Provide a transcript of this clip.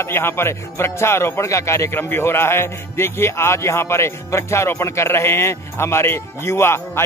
यहाँ पर वृक्षारोपण का कार्यक्रम भी हो रहा है। देखिए आज यहाँ पर वृक्षारोपण कर रहे हैं हमारे युवा।